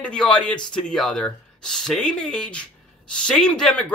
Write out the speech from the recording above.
Of the audience to the other, same age, same demographic.